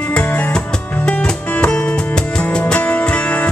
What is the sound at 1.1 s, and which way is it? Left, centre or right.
Music, centre.